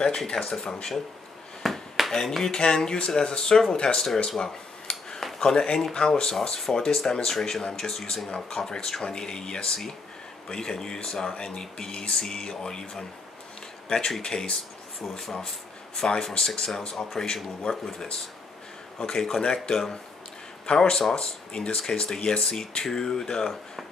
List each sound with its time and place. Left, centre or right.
0.3 s speech: centre
0.7 s speech: left
1.6 s a sound: centre
2.5 s speech: centre
4.9 s a sound: left
5.4 s speech: centre
13.8 s speech: centre
16.0 s speech: left
19.0 s speech: centre
19.4 s speech: left
19.7 s speech: centre